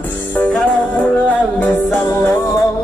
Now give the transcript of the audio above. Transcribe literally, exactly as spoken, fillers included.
Kalau bulan bisa ngomong.